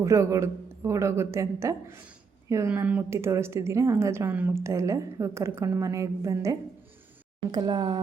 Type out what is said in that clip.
ಓಡೋಗುತ್ತೆ ಅಂತ. ಇವಾಗ ನಾನು ಮುಟ್ಟಿ ತೋರಿಸ್ತಿದ್ದೀನಿ, ಹಾಗಾದ್ರೆ ಅವ್ನು ಮುಟ್ತಾಯಿಲ್ಲ. ಇವಾಗ ಕರ್ಕೊಂಡು ಮನೆಗೆ ಬಂದೆ. ಸಾಯಂಕಾಲ.